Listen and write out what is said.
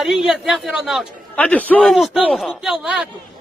Marinha, Exército e Aeronáutica. A de chumbo, Nós estamos do teu lado.